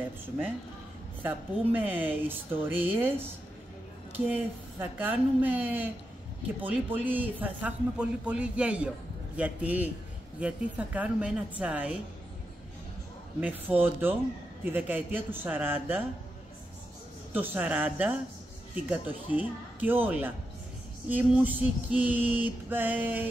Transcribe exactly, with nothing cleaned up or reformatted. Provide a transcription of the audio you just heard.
Θα πούμε ιστορίες και θα κάνουμε και πολύ, πολύ, θα, θα έχουμε πολύ πολύ γέλιο. Γιατί, γιατί θα κάνουμε ένα τσάι με φόντο τη δεκαετία του σαράντα, το σαράντα, την κατοχή και όλα. Η μουσική, ε,